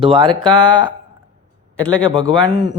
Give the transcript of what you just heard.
દ્વારકા એટલે કે ભગવાન.